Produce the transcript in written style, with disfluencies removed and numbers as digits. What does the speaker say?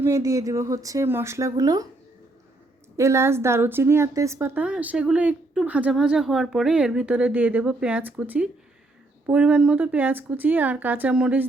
দিয়ে দিব হচ্ছে মশলাগুলো, এলাচ, দারুচিনি আর তেজপাতা। সেগুলো একটু ভাজা ভাজা হওয়ার পরে এর ভিতরে দিয়ে দেব পেঁয়াজ কুচি, পরিমাণ মতো পেঁয়াজ কুচি আর কাঁচামরিচ।